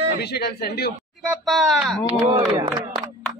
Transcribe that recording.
Abhishek, I'll send you. Bappa.